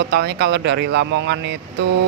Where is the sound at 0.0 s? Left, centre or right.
Right.